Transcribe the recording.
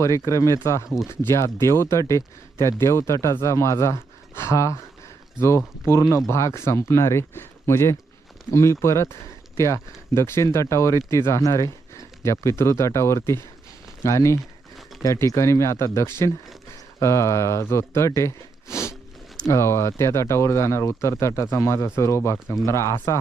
परिक्रमेचा ज्या देवतट आहे त्या देवतटाचा माझा हा जो पूर्ण भाग संपणार आहे. म्हणजे मी परत त्या दक्षिण तटावरती जाणार आहे, ज्या पितृतटावरती, आणि त्या ठिकाणी मी आता दक्षिण जो तट आहे त्या तटावर जाणार. उत्तर तटाचा माझा सर्व भाग संपणार. असा.